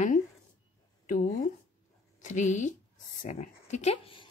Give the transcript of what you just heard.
1 2 3 7, ठीक है।